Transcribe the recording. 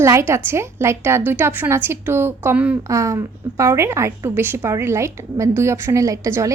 Light আছে, লাইটটা দুইটা অপশন আছে, একটু কম পাওয়ারের আর একটু বেশি পাওয়ারের লাইট, মানে দুই অপশনের লাইটটা জ্বলে।